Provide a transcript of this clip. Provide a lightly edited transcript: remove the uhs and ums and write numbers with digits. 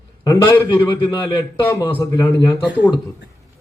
2024 8-ാം മാസത്തിലാണ് ഞാൻ കത്ത് കൊടുത്തത്.